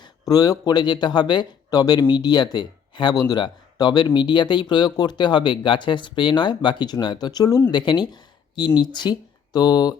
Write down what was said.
প্রয়োগ করে যেতে হবে টবের মিডিয়াতে। হ্যাঁ বন্ধুরা, টবের মিডিয়াতেই প্রয়োগ করতে হবে, গাছের স্প্রে নয় বা কিছু নয়। তো চলুন দেখে নিই কী নিচ্ছি। তো।